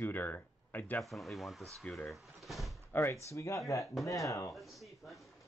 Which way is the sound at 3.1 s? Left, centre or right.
Left.